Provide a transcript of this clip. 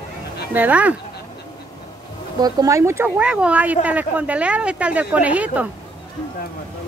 ¿Verdad? Pues como hay muchos juegos, ahí está el escondelero, ahí está el del conejito.